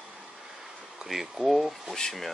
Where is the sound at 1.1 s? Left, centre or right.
Centre.